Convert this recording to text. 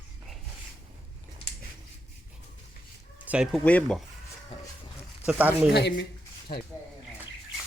ใส่พวกเวฟบ่สตาร์ทมือ 5M ไหมใช่